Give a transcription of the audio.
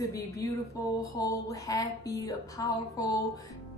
To be beautiful, whole, happy, powerful,